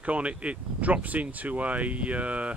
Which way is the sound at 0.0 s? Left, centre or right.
Right.